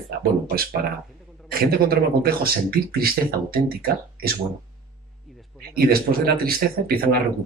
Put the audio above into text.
Bueno, pues para gente con trauma complejo, sentir tristeza auténtica es bueno. Y después de la tristeza empiezan a recuperar.